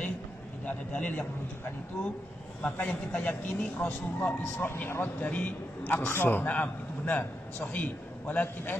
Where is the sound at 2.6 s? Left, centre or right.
Left.